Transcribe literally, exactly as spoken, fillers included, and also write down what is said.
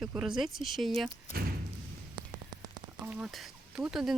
У розетці ще є. От, тут один.